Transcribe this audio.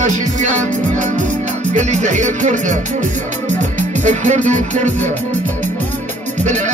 قال لي تحية الكردة، الكرد والكردة.